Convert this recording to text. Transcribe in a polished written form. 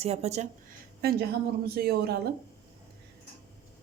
Yapacağım. Önce hamurumuzu yoğuralım.